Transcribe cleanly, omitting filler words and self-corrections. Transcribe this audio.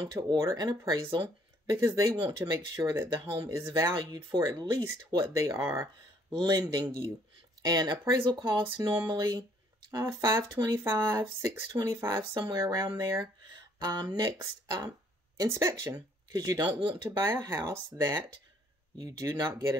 To order an appraisal because they want to make sure that the home is valued for at least what they are lending you. And appraisal costs normally $525, $625, somewhere around there. Next, inspection, because you don't want to buy a house that you do not get